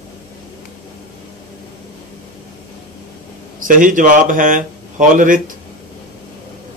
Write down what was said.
सही जवाब है हॉलरिथ।